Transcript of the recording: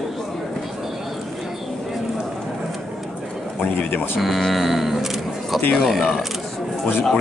おにぎり出ました。っていうようなオリ